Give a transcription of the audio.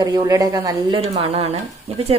ചെറിയ ഉള്ളിയുടെയൊക്കെ നല്ലൊരു മണമാണ്. ഇപ്പോൾ.